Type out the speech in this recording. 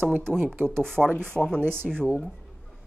Muito ruim, porque eu tô fora de forma nesse jogo.